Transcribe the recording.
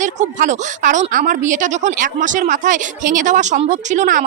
খুব ভালো, কারণ আমার বিয়েটা যখন এক মাসের মাথায় ভেঙে দেওয়া সম্ভব ছিল না।